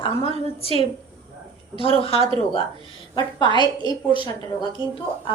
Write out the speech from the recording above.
আমার হচ্ছে ধরো হাত রোগা, বাট পায়ের এই পোর্শনটা রোগা, কিন্তু।